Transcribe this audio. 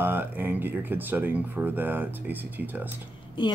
And get your kids studying for that ACT test.